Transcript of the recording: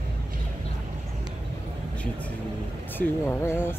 GT2 RS.